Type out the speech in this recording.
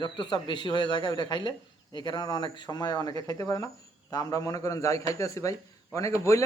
রক্তচাপ বেশি হয়ে যায় ওইটা খাইলে, এই কারণে অনেক সময় অনেকে খাইতে পারে না। তা আমরা মনে করেন যাই খাইতেছি ভাই, অনেকে বইলে।